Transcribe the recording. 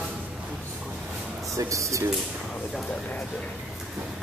6-2. Oh, they got that bad there.